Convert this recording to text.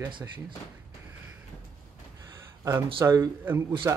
Yes, there she is. Was that